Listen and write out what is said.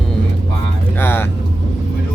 ขวา ไม่รู้